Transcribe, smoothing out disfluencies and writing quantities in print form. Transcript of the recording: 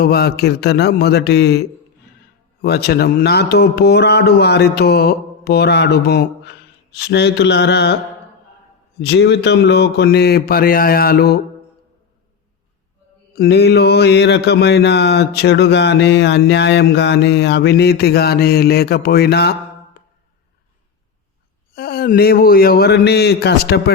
కీర్తన మొదటి వచనం, నాతో పోరాడు వారితో పోరాడుము. స్నేహితులారా, జీవితంలో కొన్ని పర్యాయాలు నీలో ఏ రకమైన చెడు కానీ, అన్యాయం కానీ, అవినీతి కానీ లేకపోయినా నీవు ఎవరిని కష్టపె.